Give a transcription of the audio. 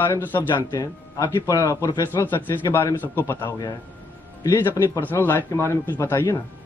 बारे में तो सब जानते हैं, आपकी प्रोफेशनल सक्सेस के बारे में सबको पता हो गया है। प्लीज अपनी पर्सनल लाइफ के बारे में कुछ बताइए ना।